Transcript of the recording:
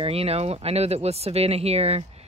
You know, I know that with Savannah here,